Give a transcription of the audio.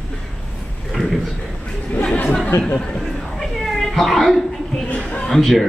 Crickets. Hi, Jared. Hi. I'm Katie. I'm Jared.